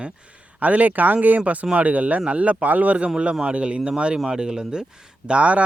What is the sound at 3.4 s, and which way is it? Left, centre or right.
Speech, right.